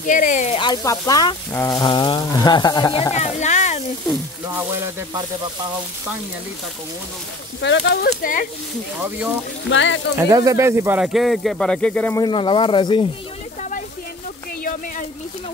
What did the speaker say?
Quiere al papá. Ajá. Viene a hablar. Los abuelos de parte de papá son tan mielitas con uno. Pero con usted. Obvio. Vaya conmigo. Entonces, Bessy, ¿para qué queremos irnos a la barra así? Yo le estaba diciendo que a mí sí me